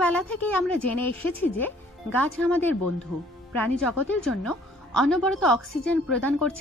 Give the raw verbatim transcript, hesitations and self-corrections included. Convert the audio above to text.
বেলা থেকেই আমরা জেনে এসেছি যে গাছ আমাদের বন্ধু, প্রাণী জগতের জন্য অনবরত অক্সিজেন প্রদান করছে।